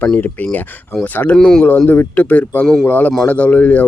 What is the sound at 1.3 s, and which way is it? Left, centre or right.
Speech, centre.